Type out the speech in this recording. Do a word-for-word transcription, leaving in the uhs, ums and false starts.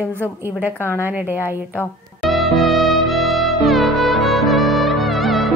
ഇവിടെ കാണാനിടയായി കേട്ടോ.